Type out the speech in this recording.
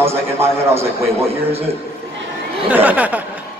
I was like, in my head, I was like, wait, what year is it? Okay.